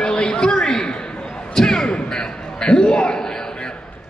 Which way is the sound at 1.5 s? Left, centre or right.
Centre.